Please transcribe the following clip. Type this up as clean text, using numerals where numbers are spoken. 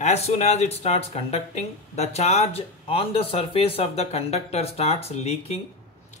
As soon as it starts conducting, the charge on the surface of the conductor starts leaking.